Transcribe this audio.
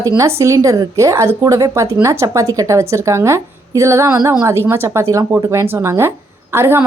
பார்த்திங்கன்னா சிலிண்டர் இருக்குது. அது கூடவே பார்த்திங்கன்னா சப்பாத்தி கட்டை வச்சுருக்காங்க. இதில் தான் வந்து அவங்க அதிகமாக சப்பாத்திலாம் போட்டுக்குவேன்னு சொன்னாங்க. அருகாமை.